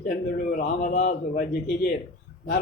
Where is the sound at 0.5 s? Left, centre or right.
Left.